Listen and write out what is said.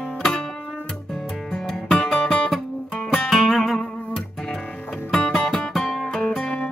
(no speech)